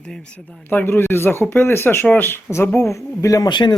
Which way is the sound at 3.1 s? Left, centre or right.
Left.